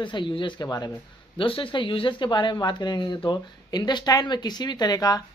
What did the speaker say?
इसका यूजेस के बारे में। दोस्तों इसका यूजेस के बारे में बात करेंगे तो इंटेस्टाइन में किसी भी तरह का